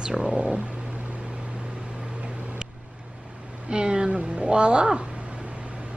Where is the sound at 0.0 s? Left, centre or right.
Centre.